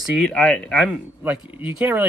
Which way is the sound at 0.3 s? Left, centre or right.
Centre.